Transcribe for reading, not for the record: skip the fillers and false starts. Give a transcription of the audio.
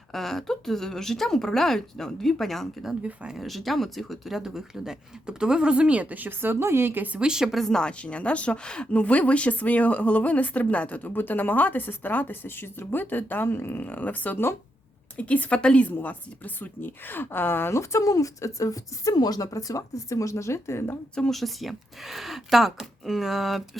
Тут життям управляють, да, дві панянки, да, дві феї, життям оцих от рядових людей. Тобто ви розумієте, що все одно є якесь вище призначення, да, що, ну, ви вище своєї голови не стрибнете. От ви будете намагатися, старатися щось зробити, да, але все одно якийсь фаталізм у вас присутній. Ну, з цим можна працювати, з цим можна жити, да, в цьому щось є. Так.